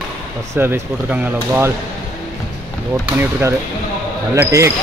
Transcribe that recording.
First service போட்டிருக்காங்க. Love பால் load பண்ணி விட்ருக்காரு. நல்ல டேக்.